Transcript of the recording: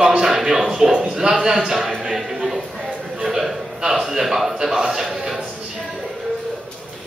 方向也没有错，只是他这样讲你们也听不懂，对不对？那老师再把它讲得更仔细一点。